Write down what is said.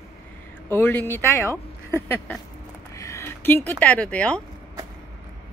어울립니다요. 긴꾸따루도요.